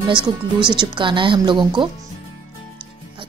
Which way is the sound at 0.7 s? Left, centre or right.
Centre.